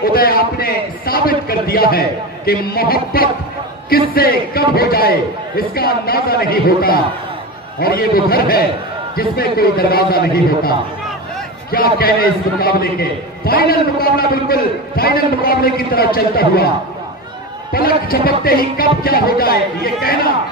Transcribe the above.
उदय, आपने साबित कर दिया है कि मोहब्बत किससे कब हो जाए इसका अंदाजा नहीं होता, और ये वो घर है जिसमें कोई दरवाजा नहीं होता। क्या कहने इस मुकाबले के। फाइनल मुकाबला बिल्कुल फाइनल मुकाबले की तरह चलता हुआ, पलक झपकते ही कब क्या हो जाए ये कहना।